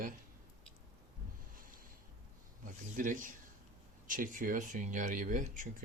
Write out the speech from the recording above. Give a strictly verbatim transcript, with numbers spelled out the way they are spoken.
Bakın direkt çekiyor sünger gibi. Çünkü